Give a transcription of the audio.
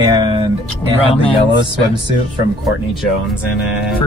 And it had the yellow swimsuit from Courtney Jones in it.